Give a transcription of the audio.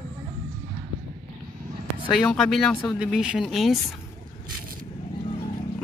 So yung kabilang subdivision is